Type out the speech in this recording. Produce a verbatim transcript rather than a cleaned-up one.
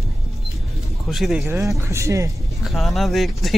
खुशी देख रहे हैं, खुशी खाना देखते।